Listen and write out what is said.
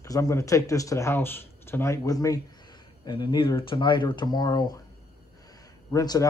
Because I'm going to take this to the house tonight with me, and then either tonight or tomorrow, rinse it out.